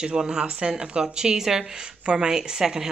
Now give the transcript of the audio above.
Is 1.5 cent. I've got Cheeser for my second.